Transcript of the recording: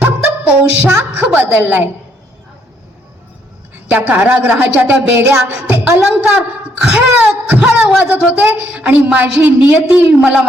फक्त पोशाख बदललाय. त्या कारागृहाच्या त्या बेड्या, ते अलंकार खळ खळ वाजत होते आणि माझी नियती मला.